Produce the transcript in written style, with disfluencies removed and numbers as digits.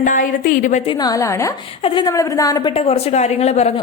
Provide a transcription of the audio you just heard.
2024. അതിൽ നമ്മൾ പ്രധാനപ്പെട്ട കുറച്ച് കാര്യങ്ങൾ പറഞ്ഞു.